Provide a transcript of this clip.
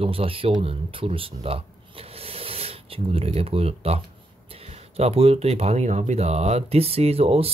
동사 show는 to를 쓴다. 친구들에게 보여줬다. 자, 보여줬더니 반응이 나옵니다. This is awesome.